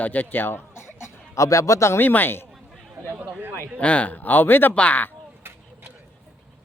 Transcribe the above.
แจ๋วๆ เอาแบบบ่ต้องมีไม้ เออ เอามีแต่ปลา